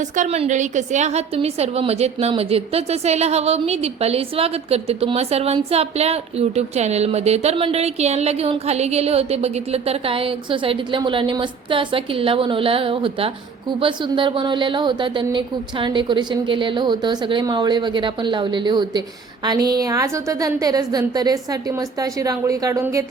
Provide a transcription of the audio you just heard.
नमस्कार मंडळी, कसे आहात तुम्ही सर्व? मजेत ना? मजेतच असायला हवं. मी दीपाली स्वागत करते तुम्हा सर्वांचं आपल्या यूट्यूब चॅनलमध्ये. तर मंडळी, कियानला घेऊन खाली गेले होते. बघितलं तर काय, सोसायटीतल्या मुलांनी मस्त असा किल्ला बनवला होता. खूपच सुंदर बनवलेला होता. त्यांनी खूप छान डेकोरेशन केलेलं होतं. सगळे मावळे वगैरे पण लावलेले होते. आणि आज होतं धनतेरस. धनतेरससाठी मस्त अशी रांगोळी काढून घेतली.